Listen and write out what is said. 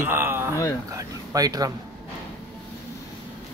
White rum.